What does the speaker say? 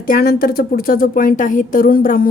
त्यानंतरचा पुढचा जो पॉईंट आहे, तरुण ब्राह्मण.